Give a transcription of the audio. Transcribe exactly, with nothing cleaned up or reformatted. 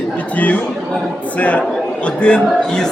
P T U – це один із